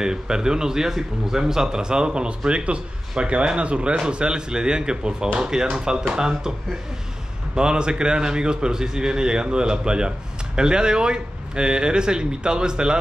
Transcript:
Perdió unos días y pues nos hemos atrasado con los proyectos. Para que vayan a sus redes sociales y le digan que por favor que ya no falte tanto. No, no se crean, amigos, pero sí viene llegando de la playa. El día de hoy eres el invitado estelar.